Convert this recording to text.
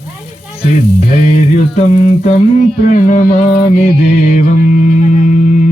సిద్ధైర్యుతం తం ప్రణమామి దేవం.